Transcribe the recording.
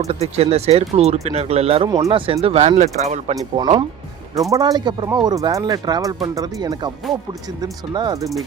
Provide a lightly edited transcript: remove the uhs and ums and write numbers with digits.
மாவட்டத்தைச் சேர்ந்த செயற்குழு உறுப்பினர்கள் எல்லாரும் ஒன்றா சேர்ந்து வேனில் ட்ராவல் பண்ணி போனோம். ரொம்ப நாளைக்கு அப்புறமா ஒரு வேனில் ட்ராவல் பண்ணுறது எனக்கு அவ்வளோ பிடிச்சிருந்துன்னு சொன்னால் அது.